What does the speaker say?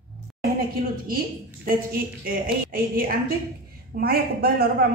هنا كيلو دقيق، ده دقيق اي دقيق عندك، ومعايا كوباية الا ربع.